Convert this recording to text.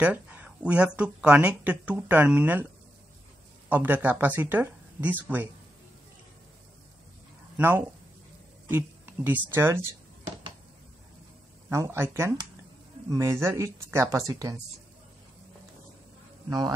We have to connect the two terminal of the capacitor this way. Now it discharge. Now I can measure its capacitance. Now